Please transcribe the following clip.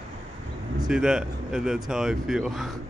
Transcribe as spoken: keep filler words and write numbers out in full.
See that? And that's how I feel.